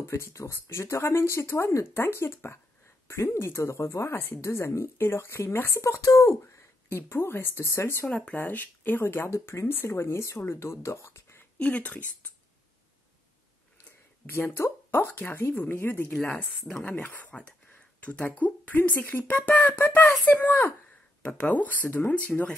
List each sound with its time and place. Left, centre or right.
0.0 s speech: left
2.1 s speech: left
4.3 s speech: left
6.4 s speech: left
7.5 s speech: left
8.4 s speech: left
9.0 s a woman's voice: left
9.3 s speech: left
9.7 s speech: left
11.5 s speech: left
14.2 s a woman's voice: left
16.1 s speech: left
18.2 s speech: left
19.8 s speech: left